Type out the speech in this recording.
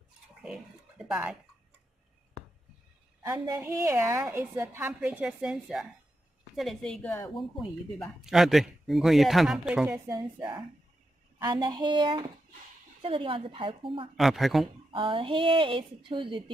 Okay, put it back. And here is a temperature sensor. 这里是一个温控仪，对吧？啊，对，温控仪探头。 Temperature sensor. And here，这个地方是排空吗？啊，排空。 Here is to reduce.